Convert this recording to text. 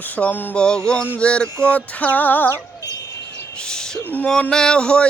শম্ভুগঞ্জের কথা মনে হয়।